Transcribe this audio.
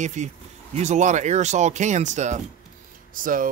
If you use a lot of aerosol can stuff. So.